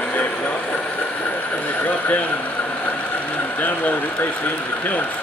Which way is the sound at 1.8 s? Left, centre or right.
Left.